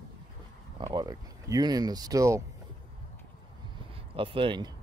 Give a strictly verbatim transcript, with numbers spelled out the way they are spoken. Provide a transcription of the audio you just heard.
Oh, what a, Union is still a thing.